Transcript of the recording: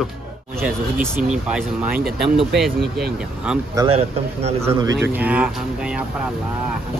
Bom Jesus disse em mim, paz, mas ainda estamos no pezinho aqui ainda. Vamos. Galera, estamos finalizando o vídeo aqui. Vamos ganhar pra lá.